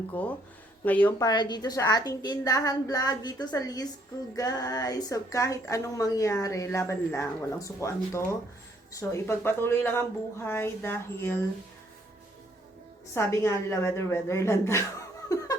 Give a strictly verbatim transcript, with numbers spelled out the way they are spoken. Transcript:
Ko ngayon para dito sa ating tindahan vlog dito sa Lisco, guys. So kahit anong mangyari, laban lang, walang sukuan to. So ipagpatuloy lang ang buhay dahil sabi nga nila, weather weather lang daw.